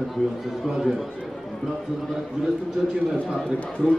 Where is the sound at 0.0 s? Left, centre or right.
Centre.